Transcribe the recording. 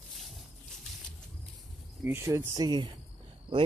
You should see.